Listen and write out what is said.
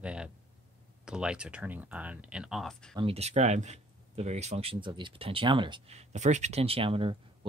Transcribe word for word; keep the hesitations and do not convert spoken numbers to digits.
that the lights are turning on and off. Let me describe the various functions of these potentiometers. The first potentiometer